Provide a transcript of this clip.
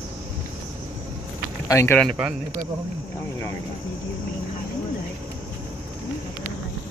අයින් කරන්න එපා නේ. එපා එපා. ඉන්නවා ඉන්නවා.